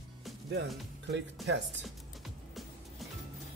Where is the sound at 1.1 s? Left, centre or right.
Right.